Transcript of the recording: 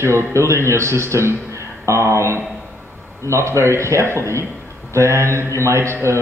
You're building your system not very carefully, then you might